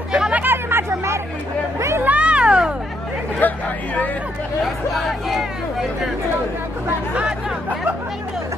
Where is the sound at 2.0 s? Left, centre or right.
Centre.